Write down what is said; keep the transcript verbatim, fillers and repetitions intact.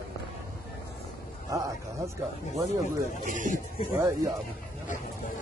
A'a, ka haska wani ya zo ya kallo, wa ya iya abu.